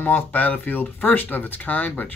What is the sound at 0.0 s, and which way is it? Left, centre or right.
Speech, left.